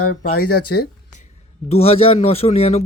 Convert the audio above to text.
Price আছে 2999।